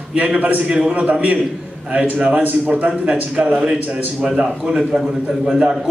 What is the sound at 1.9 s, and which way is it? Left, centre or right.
Speech, right.